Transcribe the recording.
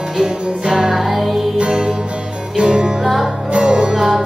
อิ่มใจ อิ่มรักลูกรัก